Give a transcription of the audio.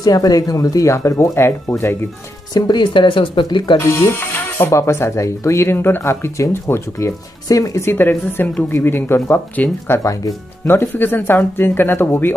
यहाँ पर देखने को मिलती है, यहाँ पर वो ऐड हो जाएगी। सिंपली इस तरह से उस पर क्लिक कर दीजिए और वापस आ जाइए। तो ये रिंगटोन आपकी चेंज हो चुकी है। सेम इसी तरह से सिम 2 की भी रिंगटोन को आप चेंज कर पाएंगे। Notification sound change करना तो वो भी।